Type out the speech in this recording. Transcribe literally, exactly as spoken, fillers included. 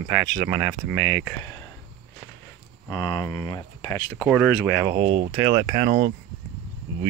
Patches I'm gonna have to make. Um, we have to patch the quarters. We have a whole taillight panel. We